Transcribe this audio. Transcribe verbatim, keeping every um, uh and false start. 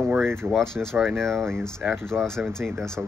Don't worry if you're watching this right now and it's after July seventeenth, that's okay.